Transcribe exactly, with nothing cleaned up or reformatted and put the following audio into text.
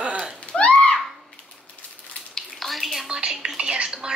Ollie, I'm watching B T S tomorrow.